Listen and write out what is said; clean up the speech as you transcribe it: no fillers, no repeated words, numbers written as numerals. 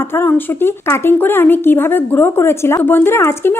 মাথার অংশটি কাটিং করে আমি কিভাবে গ্রো করেছিলাম। তো বন্ধুরা, আজকে আমি